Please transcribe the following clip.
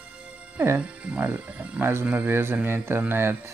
É, mais uma vez a minha internet.